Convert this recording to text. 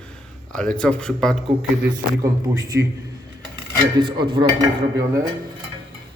Ale co w przypadku, kiedy silikon puści, jak jest odwrotnie zrobione?